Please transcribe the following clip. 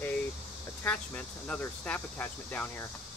A attachment, another snap attachment down here.